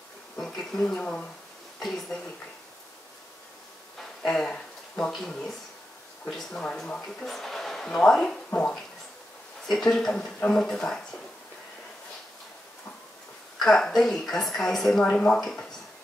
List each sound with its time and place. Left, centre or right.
0.4 s speech: centre
4.0 s a sound: centre
5.1 s speech: centre
8.5 s a sound: centre
9.7 s speech: centre
13.6 s speech: centre